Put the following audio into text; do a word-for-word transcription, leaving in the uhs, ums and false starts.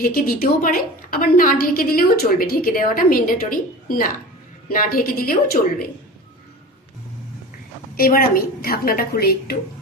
ঢেকে দিতেও পারেন, আবার না ঢেকে দিলেও চলবে। ঢেকে দেওয়াটা ম্যান্ডেটরি না, না ঢেকে দিলেও চলবে। এবার আমি ঢাকনাটা খুলে একটু।